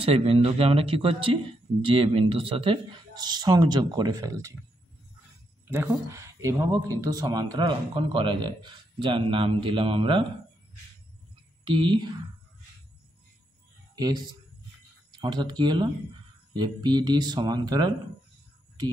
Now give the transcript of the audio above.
সেই বিন্দুকে আমরা কি করছি, যে বিন্দুর সাথে সংযোগ করে ফেলছি। দেখো, এভাবেও কিন্তু সমান্তরাল অঙ্কন করা যায়, যার নাম দিলাম আমরা TS। অর্থাৎ কী হলো যে PD সমান্তরাল।